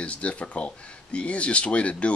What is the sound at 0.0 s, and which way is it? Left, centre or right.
Speech, left.